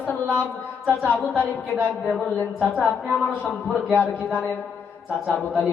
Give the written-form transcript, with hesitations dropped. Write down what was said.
সাল্লাম চাচা আবু তালিবকে ডাক দিয়ে বললেন, চাচা আপনি আমার সম্পর্কে আর কি জানেন? চাচা আবু তালিব।